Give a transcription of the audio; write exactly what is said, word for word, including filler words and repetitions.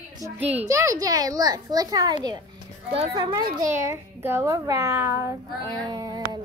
D. J J, look, look how I do it. Go from right there, go around, and.